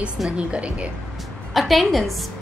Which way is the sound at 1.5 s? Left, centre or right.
Centre.